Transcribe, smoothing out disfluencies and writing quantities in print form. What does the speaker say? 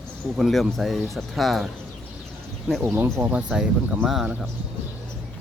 ผู้เพิ่นเลื่อมใสศรัทธา ในองค์หลวงพ่อพระไสยเพิ่นก็มานะครับ